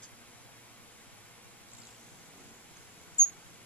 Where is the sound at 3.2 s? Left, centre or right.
Left.